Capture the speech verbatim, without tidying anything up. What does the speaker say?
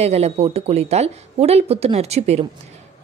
போட்டு குளித்தால் உடல் புத்துணர்ச்சி பெறும்.